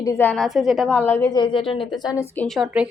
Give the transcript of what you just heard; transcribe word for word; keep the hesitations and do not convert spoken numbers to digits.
Design আছে, যেটা ভালো লাগে, যে যেটা নিতে চান স্ক্রিনশট রেখে।